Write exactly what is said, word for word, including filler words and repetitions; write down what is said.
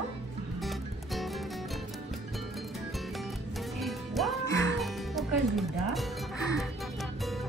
Вау, покажи, да?